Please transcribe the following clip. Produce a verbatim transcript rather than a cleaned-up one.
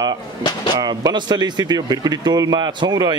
वनस्थली स्थित यो भिरकुटी टोलमा छौँ र।